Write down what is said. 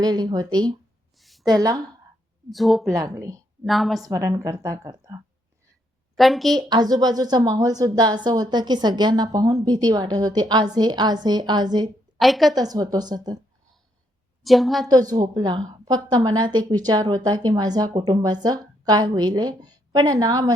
होती, त्याला झोप लागली नामस्मरण करता करता. कारण की आजूबाजूचा माहोलसुद्धा असं होतं की सगळ्यांना पाहून भीती वाटत होती. आज हे, आज हे, आज हे ऐकतच होतो सतत. जेव्हा तो झोपला, फक्त मनात एक विचार होता की माझ्या कुटुंबाचं काय होईल, पण नाम.